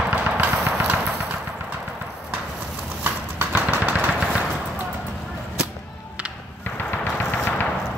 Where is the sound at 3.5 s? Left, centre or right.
Centre.